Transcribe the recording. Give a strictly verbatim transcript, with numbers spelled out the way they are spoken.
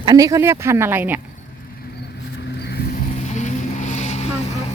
อันนี้เขาเรียกพันธุ์อะไรเนี่ย ทาน